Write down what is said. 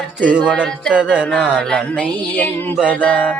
வளர்த்ததனால் அன்னை என்பதா.